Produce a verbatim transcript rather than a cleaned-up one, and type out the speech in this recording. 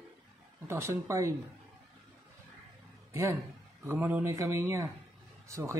one thousand five. Ayan, gumalaw na yung kamay niya. So, okay.